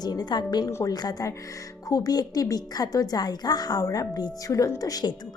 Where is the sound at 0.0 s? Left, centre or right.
Left.